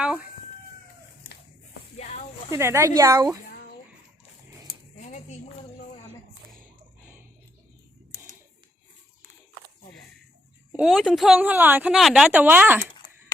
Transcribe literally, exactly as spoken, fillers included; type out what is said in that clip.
ว ที่ไหนได้ยาว อุ้ยถึงเทิงเท่าไหร่ขนาดได้แต่ว่า